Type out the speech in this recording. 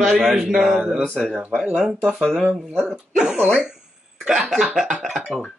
Vários nada. Ou seja, vai lá, não tá fazendo nada. Vamos lá. Oh.